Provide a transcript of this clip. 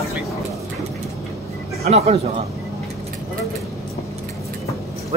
అన్న ఒక్క నిమిషం.